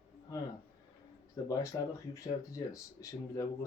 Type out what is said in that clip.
Ha, işte başladık, yükselteceğiz. Şimdi de bu.